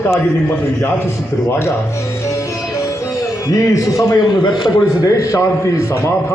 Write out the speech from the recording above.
ನಿಮ್ಮನ್ನು ಯಾಚಿಸುತ್ತಿರುವಾಗ ಈ ಸುಸಮಯವನ್ನು ವ್ಯರ್ಥಗೊಳಿಸದೆ ಶಾಂತಿ ಸಮಾಧಾನ.